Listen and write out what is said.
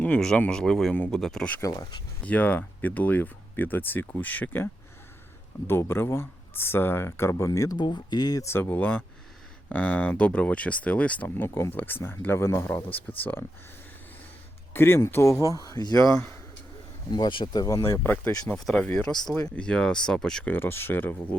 Ну і вже, можливо, йому буде трошки легше. Я підлив під оці кущики добриво. Це карбамід був і це була добриво чистий лист, там, ну, комплексне для винограду спеціально. Крім того, я, бачите, вони практично в траві росли. Я сапочкою розширив.